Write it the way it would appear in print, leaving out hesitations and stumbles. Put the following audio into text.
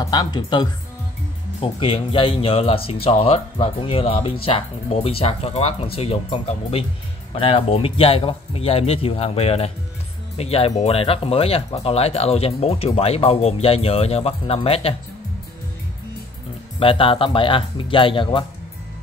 8,4 triệu. Phụ kiện dây nhựa là xịn sò hết và cũng như là pin sạc, bộ pin sạc cho các bác mình sử dụng không cần bộ pin. Và đây là bộ mic dây các bác, mic dây em giới thiệu hàng về rồi này. Mic dây bộ này rất là mới nha, bác còn lấy thì alo cho em 4,7 triệu bao gồm dây nhựa nha bác, 5m nha. Beta 87A mic dây nha các bác.